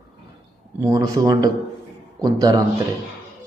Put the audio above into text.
ಮುನಿಸ್ಕೊಂಡು ಕುಂತಾರಂತ್ರಿ.